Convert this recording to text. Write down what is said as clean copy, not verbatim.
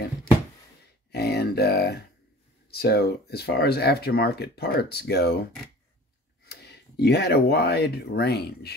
And so as far as aftermarket parts go, you had a wide range.